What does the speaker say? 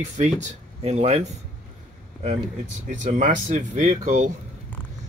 Feet in length. It's a massive vehicle.